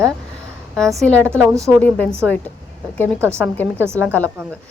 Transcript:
சில இடத்துல வந்து sodium benzoate chemicals, some கெமிக்கல்ஸ்லாம் கலப்பாங்க.